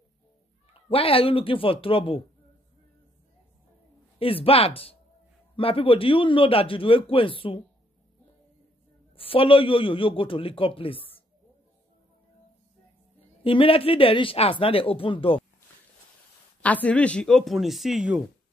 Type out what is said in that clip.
Why are you looking for trouble? It's bad. My people, do you know that Juju Ekwensu follow Yo Yo Yo go to liquor place? Immediately they reach house, now they open door. As he reach, he open, he see you.